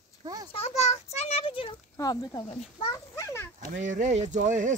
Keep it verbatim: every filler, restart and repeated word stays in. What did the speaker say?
ها. باخچه نبجرو. ها بتاول. باخچه. همه ره یه جای.